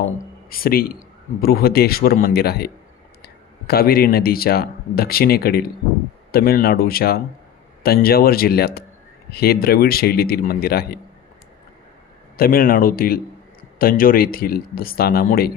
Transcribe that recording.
श्री बृहदेश्वर मंदिर आहे. कावेरी नदीच्या दक्षिणेकडील तमिळनाडूच्या तंजावर जिल्ह्यात हे द्रविड शैलीतील मंदिर आहे. तमिळनाडूतील तंजोर येथील स्थानामुळे.